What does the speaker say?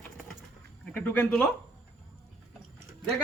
একটা টোকেন তুলো। দেখা।